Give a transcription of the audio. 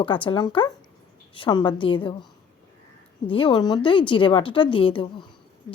কাঁচা লঙ্কা সম্বার দিয়ে দেবো। দিয়ে ওর মধ্যে ওই জিরে বাটাটা দিয়ে দেবো।